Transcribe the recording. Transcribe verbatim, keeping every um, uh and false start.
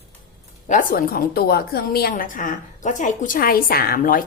แล้วส่วนของตัวเครื่องเมี่ยงนะคะ ก็ใช้กุ้ยช่ายสามร้อย